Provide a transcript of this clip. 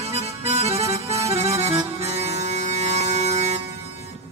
(no speech)